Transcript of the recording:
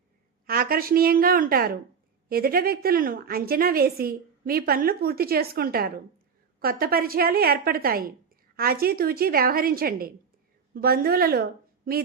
ఆకర్షణీయంగా ఉంటారు. ఎదుట వ్యక్తులను అంచనా వేసి మీ పనులు పూర్తి చేసుకుంటారు. కొత్త పరిచయాలు ఏర్పడతాయి. ఆచితూచి వ్యవహరించండి. బంధువులలో మీ